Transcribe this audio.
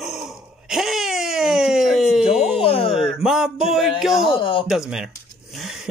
Hey! Golurk! My boy Golurk! Doesn't matter.